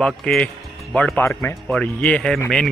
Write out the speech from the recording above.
बाग के bird park में और ये है मेन।